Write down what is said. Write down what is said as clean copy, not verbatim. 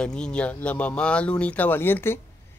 Niña, la mamá Lunita Valiente.